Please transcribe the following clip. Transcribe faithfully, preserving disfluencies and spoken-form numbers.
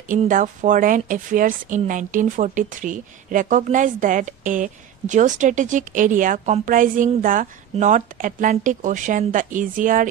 In the Foreign Affairs in nineteen forty-three recognized that a geostrategic area comprising the North Atlantic Ocean, the E G R.